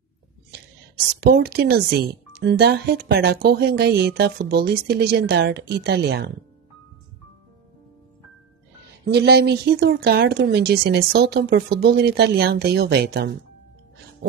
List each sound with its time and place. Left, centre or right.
1.2 s speech: right
9.1 s speech: right